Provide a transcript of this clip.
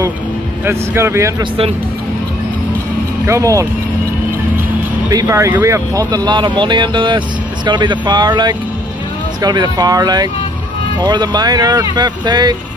This is going to be interesting. Come on. Be very good. We have pumped a lot of money into this. It's going to be the Firelink. It's going to be the Firelink. Or the minor 50.